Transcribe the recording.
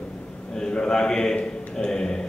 Es verdad que